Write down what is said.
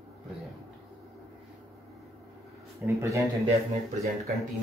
Present, यानी present indefinite, present continuous.